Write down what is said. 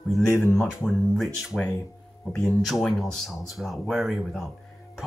We live in a much more enriched way. We'll be enjoying ourselves without worry, without